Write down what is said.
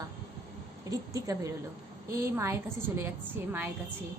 ঋত্বিকা বেরোলো, এই মায়ের কাছে চলে যাচ্ছে, মায়ের কাছে।